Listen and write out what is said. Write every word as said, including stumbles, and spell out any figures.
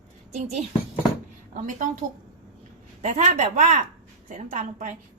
จริงๆ เราไม่ต้องทุบ แต่ถ้าแบบว่าใส่น้ำตาลลงไป